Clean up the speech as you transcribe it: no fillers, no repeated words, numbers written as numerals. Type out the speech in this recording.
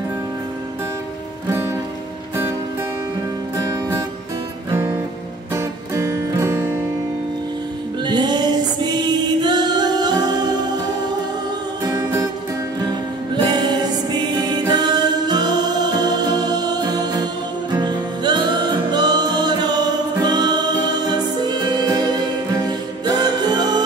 Blessed be the Lord. Blessed be the Lord, the God of mercy, the God.